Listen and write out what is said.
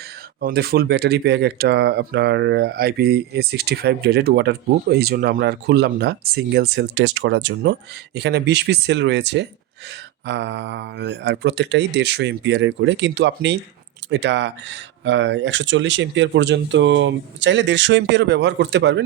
আমাদের ফুল battery pack একটা আপনার IP65 graded waterproof, এই জন্য আমরা আর খুললাম না single sell test করার জন্য। এখানে 20 পিস সেল রয়েছে, আর প্রত্যেকটাই 150 এম্পিয়ারের করে, কিন্তু আপনি এটা 140 এম্পিয়ার পর্যন্ত চাইলে 150 এম্পিয়ারও ব্যবহার করতে পারবেন।